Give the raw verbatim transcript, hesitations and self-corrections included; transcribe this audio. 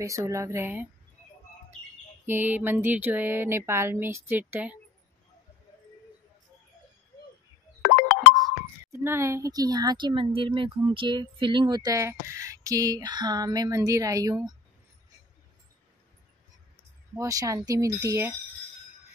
सोलह ग्रह हैं। ये मंदिर जो है नेपाल में स्थित है। इतना है कि यहाँ के मंदिर में घूम के फीलिंग होता है कि हाँ मैं मंदिर आई हूँ, बहुत शांति मिलती है।